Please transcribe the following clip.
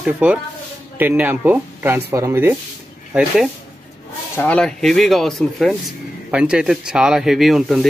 24 10 amp transformer ఇది అయితే చాలా హెవీగా వస్తుంది ఫ్రెండ్స్. పంచ్ అయితే చాలా హెవీ ఉంటుంది.